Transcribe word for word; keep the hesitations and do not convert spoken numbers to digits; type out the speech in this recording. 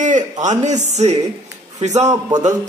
आने से फिजा बदलती।